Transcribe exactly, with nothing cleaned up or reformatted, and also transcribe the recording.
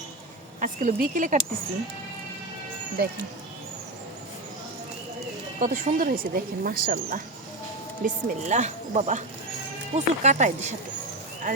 আজকে বিকেলে কাটতেছি, দেখেন কত সুন্দর হয়েছে, দেখেন মাশাআল্লাহ, বিসমিল্লাহ। ও বাবা, প্রচুর কাটা এদের সাথে। আর।